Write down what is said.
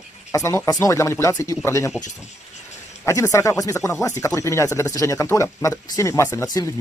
основой для манипуляций и управления обществом. Один из 48 законов власти, который применяется для достижения контроля над всеми массами, над всеми людьми.